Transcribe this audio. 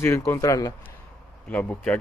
Encontrarla. La busqué.